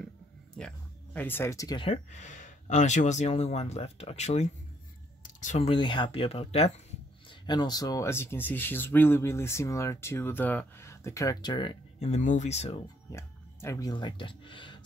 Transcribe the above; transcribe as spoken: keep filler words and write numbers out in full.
Yeah, I decided to get her. Uh, she was the only one left, actually. So I'm really happy about that. And also, as you can see, she's really, really similar to the, the character in the movie. So yeah, I really like that.